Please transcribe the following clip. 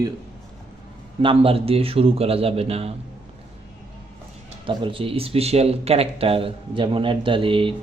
Number দিয়ে শুরু করা যাবে না। তারপর হচ্ছে স্পেশাল ক্যারেক্টার, যেমন at the rate.